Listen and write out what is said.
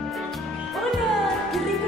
Hola, qué rico.